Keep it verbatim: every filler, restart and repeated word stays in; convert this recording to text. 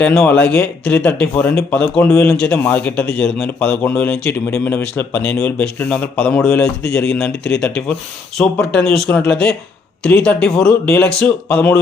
Ten అలాగే three thirty four అండి. పదకొండు వేల నుంచి అయితే మార్కెట్ అయితే జరుగుతుందండి. పదకొండు వేల నుంచి ఇటు మీడియం మీడియం బెస్ట్లో పన్నెండు వేలు, బెస్ట్ అందరూ పదమూడు వేలు అయితే జరిగిందండి. Three thirty four. Super ten చూసుకున్నట్లయితే three thirty four deluxe పదమూడు.